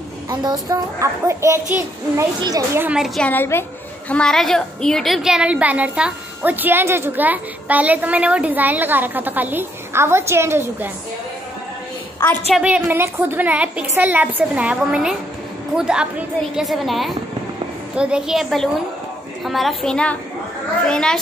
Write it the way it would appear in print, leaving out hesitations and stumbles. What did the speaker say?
And दोस्तों आपको एक चीज़, नई चीज़ आई है हमारे चैनल पे। हमारा जो YouTube channel banner था वो चेंज हो चुका है। पहले तो मैंने वो डिज़ाइन लगा रखा था खाली, अब वो चेंज हो चुका है। अच्छा भी मैंने खुद बनाया, पिक्सल लैब से बनाया, वो मैंने खुद अपनी तरीके से बनाया। तो देखिए बलून हमारा फेना।